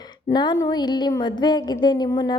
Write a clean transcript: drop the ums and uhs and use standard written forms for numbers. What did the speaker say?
ನಾನು ಇಲ್ಲಿ ಮದುವೆಯಾಗಿದ್ದೆ ನಿಮ್ಮನ್ನು.